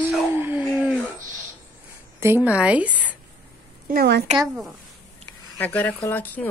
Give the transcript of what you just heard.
Tem mais? Não, acabou. Agora coloque em